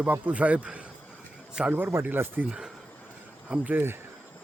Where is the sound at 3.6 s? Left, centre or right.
Right.